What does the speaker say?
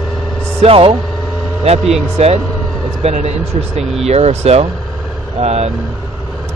So, that being said, it's been an interesting year or so.